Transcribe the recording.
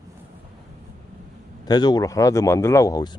대조구를 하나 더 만들려고 하고 있습니다.